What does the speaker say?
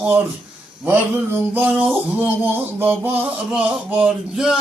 Varlığında yokluğunda barabar.